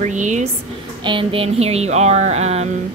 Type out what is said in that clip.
Use. And then here you are.